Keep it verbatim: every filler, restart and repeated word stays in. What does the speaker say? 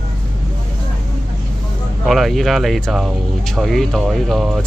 好啦，依家你就取代呢個。